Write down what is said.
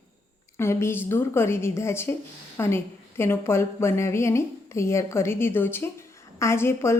બીજ દૂર કરી દીધા છે અને તેનો પલ્પ બનાવી અને તૈયાર કરી દીધો છે. આ જે પલ્પ.